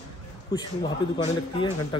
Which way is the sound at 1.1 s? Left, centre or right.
Centre.